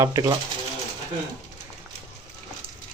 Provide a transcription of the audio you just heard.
சாப்பிட்டுக்கலாம்.